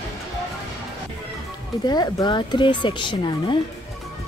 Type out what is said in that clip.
ഇത് ബർത്ത്ഡേ സെക്ഷനാണ്.